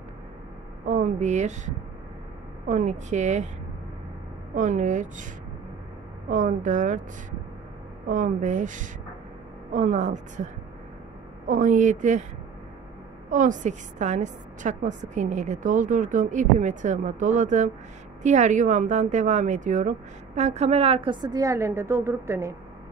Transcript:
11, 12, 13, 14, 15, 16, 17, 18 tane çakma sık iğne ile doldurdum. İpimi tığıma doladım. Diğer yuvamdan devam ediyorum. Ben kamera arkası diğerlerini de doldurup döneyim.